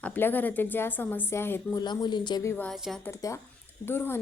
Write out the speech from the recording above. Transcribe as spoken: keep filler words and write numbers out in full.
आपल्या घरातील ज्या समस्या आहेत मुला मुलींच्या विवाहाच्या, तर त्या दूर होण्या.